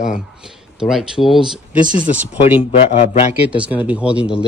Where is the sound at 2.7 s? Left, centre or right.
Centre.